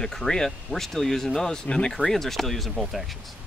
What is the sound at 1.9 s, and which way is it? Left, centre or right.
Speech, centre.